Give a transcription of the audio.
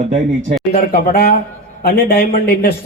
બધાની ઈચ્છા. અંદર કપડાં અને ડાયમંડ ઇન્ડસ્ટ્રી.